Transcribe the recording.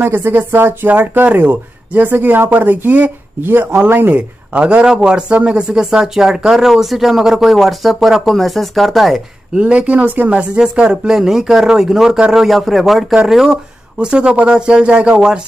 में किसी के साथ चैट कर रहे हो, जैसे कि यहाँ पर देखिए ये ऑनलाइन है, अगर आप व्हाट्सएप में किसी के साथ चैट कर रहे हो, उसी टाइम अगर कोई व्हाट्सएप पर आपको मैसेज करता है लेकिन उसके मैसेजेस का रिप्लाई नहीं कर रहे हो, इग्नोर कर रहे हो या फिर अवॉइड कर रहे हो, उससे तो पता चल जाएगा।